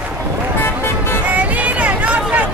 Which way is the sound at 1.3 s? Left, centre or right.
Right.